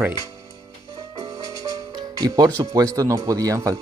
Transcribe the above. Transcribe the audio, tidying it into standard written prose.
Y por supuesto no podían faltar.